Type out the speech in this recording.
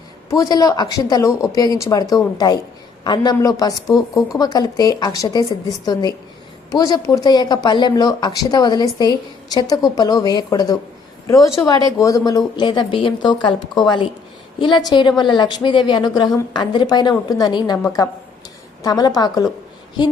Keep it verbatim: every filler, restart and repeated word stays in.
పూజలో అక్షింతలు ఉపయోగించబడుతూ ఉంటాయి. అన్నంలో పసుపు, కుంకుమ కలిపితే అక్షతే సిద్ధిస్తుంది. పూజ పూర్తయ్యాక పళ్ళెంలో అక్షత వదిలేస్తే చెత్త కుప్పలో వేయకూడదు. రోజు వాడే గోధుమలు లేదా బియ్యంతో కలుపుకోవాలి. ఇలా చేయడం వల్ల లక్ష్మీదేవి అనుగ్రహం అందరిపైన ఉంటుందని నమ్మకం. తమలపాకులు.